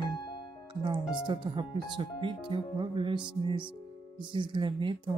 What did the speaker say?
Kanalımızda daha birçok video bulabilirsiniz. Bizi izlemeye devam.